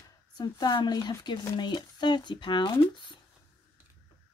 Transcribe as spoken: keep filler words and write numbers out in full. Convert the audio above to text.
Some family have given me thirty pounds.